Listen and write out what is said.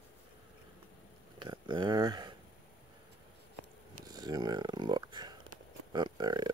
Put that there. Zoom in and look. Oh, there he is.